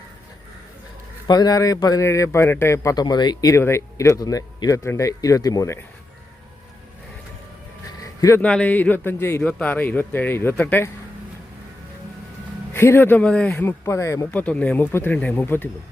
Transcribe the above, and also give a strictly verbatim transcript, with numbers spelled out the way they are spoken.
പതിനാറ്, പതിനേഴ്, പതിനെട്ട്, പത്തൊമ്പത്, ഇരുപത്, ഇരുപത്തൊന്ന്, ഇരുപത്തിരണ്ട്, ഇരുപത്തിമൂന്ന്, ഇരുപത്തിനാല്, ഇരുപത്തഞ്ച്, ഇരുപത്താറ്, ഇരുപത്തേഴ്, ഇരുപത്തെട്ട്, ഇരുപത്തൊമ്പത്, മുപ്പത്, മുപ്പത്തൊന്ന്, മുപ്പത്തിരണ്ട്, മുപ്പത്തിമൂന്ന്.